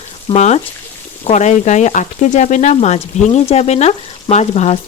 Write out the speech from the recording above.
মাছ কড়াইয়ের গায়ে আটকে যাবে না, মাছ ভেঙে যাবে না, মাছ।